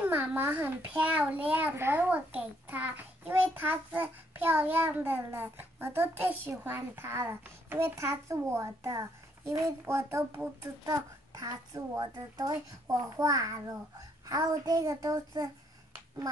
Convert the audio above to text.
妈妈很漂亮，所以我给她，因为她是漂亮的人，我都最喜欢她了，因为她是我的，因为我都不知道她是我的，所以我画了。还有这个都是。